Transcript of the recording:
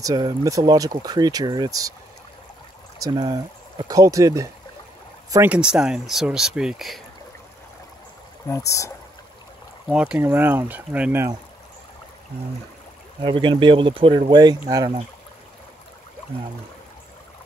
It's a mythological creature. It's an occulted Frankenstein, so to speak. That's walking around right now. Are we going to be able to put it away? I don't know.